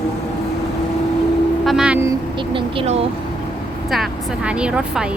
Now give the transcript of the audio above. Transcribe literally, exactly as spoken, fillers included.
ประมาณอีกหนึ่งกิโลจากสถานีรถไฟ